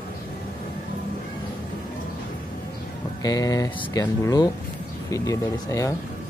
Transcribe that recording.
Oke, sekian dulu video dari saya.